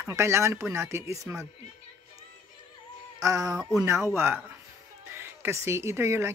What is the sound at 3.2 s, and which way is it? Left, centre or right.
Speech, right.